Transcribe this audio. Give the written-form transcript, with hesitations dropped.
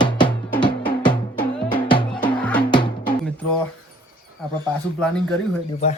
મિત્રો, આપણે પાછું પ્લાનિંગ કર્યું હોય દેવભા.